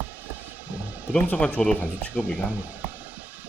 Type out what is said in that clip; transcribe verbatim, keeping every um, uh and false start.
부정사가 주어도 단수 취급이긴 합니다.